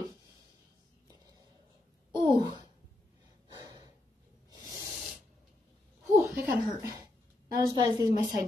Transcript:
Ooh. Ooh, that kind of hurt. Not as bad as my side.